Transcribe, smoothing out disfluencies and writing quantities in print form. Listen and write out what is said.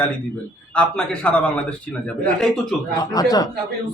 গালি দিবেন, আপনাকে সারা বাংলাদেশ চিনা যাবে। এটাই তো চলছে। আচ্ছা।